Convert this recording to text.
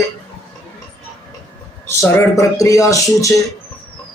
સરળ પ્રક્રિયા શું છે?